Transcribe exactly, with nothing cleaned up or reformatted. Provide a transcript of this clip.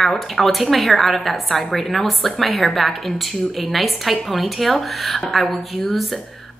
Out. I will take my hair out of that side braid and I will slick my hair back into a nice tight ponytail. I will use